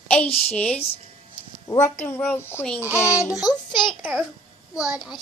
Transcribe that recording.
Ace's Rock and Roll Queen game. And who figure what I